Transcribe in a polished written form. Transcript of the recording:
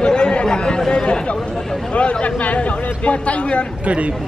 Quay tay Huyền. Cây đấy.